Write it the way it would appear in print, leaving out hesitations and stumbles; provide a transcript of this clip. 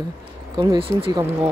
咁你先至咁惡。